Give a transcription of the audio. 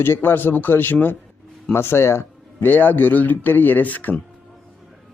Böcek varsa bu karışımı masaya veya görüldükleri yere sıkın.